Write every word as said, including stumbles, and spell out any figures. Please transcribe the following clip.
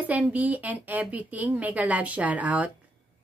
S M B and everything, mega love shout out.